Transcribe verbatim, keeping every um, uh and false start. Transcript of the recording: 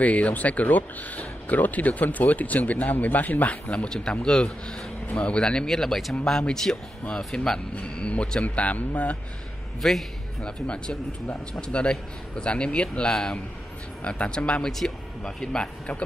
Về dòng xe Cross, Cross thì được phân phối ở thị trường Việt Nam với ba phiên bản là một chấm tám G mà với giá niêm yết là bảy trăm ba mươi triệu, phiên bản một chấm tám V là phiên bản trước chúng ta trước mắt chúng ta đây có giá niêm yết là tám trăm ba mươi triệu và phiên bản cao cấp.